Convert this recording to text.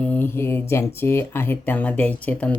हे ज्यांचे आहेत त्यांना द्यायचे. तर.